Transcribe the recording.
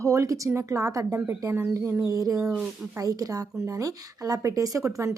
హోల్కి చిన్న క్లాత్ అడ్డం పెట్టానండి నేను, ఎయిర్ పైకి రాకుండానే. అలా పెట్టేసి ఒక 20